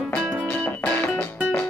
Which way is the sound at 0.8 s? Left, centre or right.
Left.